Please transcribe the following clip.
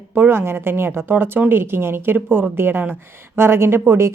എപ്പോഴും അങ്ങനെ തന്നെയാണ് കേട്ടോ, തുടച്ചുകൊണ്ടിരിക്കും ഞാൻ. എനിക്കൊരു പൊറുതിയേടാണ് വിറകിന്റെ പൊടിയൊക്കെ.